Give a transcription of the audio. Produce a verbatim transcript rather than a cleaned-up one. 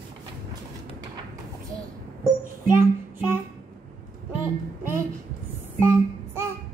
Okay. Sha, sha, me, me, sa, sa.